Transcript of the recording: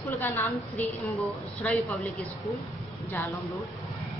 School का नाम Shri Suravi public school, Jalaun road.